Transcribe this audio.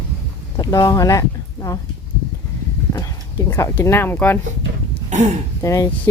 ทดลองเอาละเนาะ อ่ะกินข้าวกินน้ำก่อน จะได้